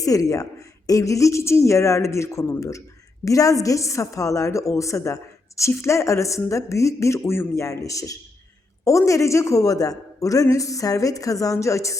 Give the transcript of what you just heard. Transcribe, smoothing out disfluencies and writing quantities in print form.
Seriya evlilik için yararlı bir konumdur. Biraz geç safhalarda olsa da çiftler arasında büyük bir uyum yerleşir. 10 derece Kova'da Uranüs servet kazancı açısı.